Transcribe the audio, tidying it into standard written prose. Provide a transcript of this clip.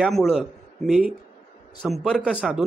त्यामुळं मी संपर्क साधून.